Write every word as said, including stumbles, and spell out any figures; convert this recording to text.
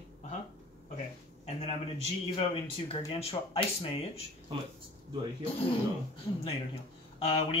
Uh-huh. Okay. And then I'm gonna G-Evo into Gargantua Ice Mage. I'm like, do I heal? No. No, you don't heal. Uh, when he